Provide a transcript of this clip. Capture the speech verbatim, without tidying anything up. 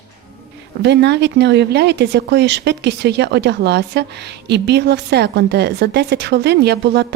Ви навіть не уявляєте, з якою швидкістю я одяглася і бігла в секонди. За десять хвилин я була.